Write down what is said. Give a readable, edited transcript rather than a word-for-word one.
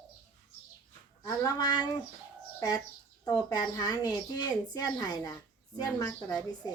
เอาระวังแปดโตแปดหางนี่ที่เสี้ยนไห้น่ะเสี้ยนมักตัวใดพิเศษ